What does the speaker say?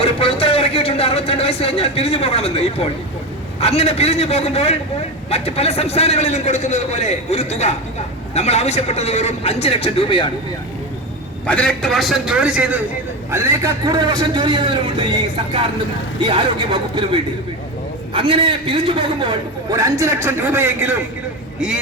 ഇപ്പോൾ ഉത്തരവിറക്കിയിട്ടുണ്ട്, 62 വയസ്സ് കഴിഞ്ഞാൽ പിരിഞ്ഞു പോകണമെന്ന്. ഇപ്പോൾ അങ്ങനെ പിരിഞ്ഞു പോകുമ്പോൾ മറ്റ് പല സംസ്ഥാനങ്ങളിലും കൊടുക്കുന്നത് പോലെ ഒരു തുക നമ്മൾ ആവശ്യപ്പെട്ടത് വെറും 5 ലക്ഷം രൂപയാണ്. 18 വർഷം ജോലി ചെയ്ത് അതിനേക്കാൾ കൂടുതൽ വർഷം ജോലി ചെയ്തവരുമുണ്ട് ഈ സർക്കാരിനും ഈ ആരോഗ്യ വകുപ്പിനും വേണ്ടി. അങ്ങനെ പിരിഞ്ഞു പോകുമ്പോൾ ഒരു 5 ലക്ഷം രൂപയെങ്കിലും ഈ